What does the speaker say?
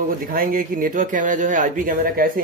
लोगों को दिखाएंगे कि नेटवर्क कैमरा जो है आईपी कैमरा कैसे।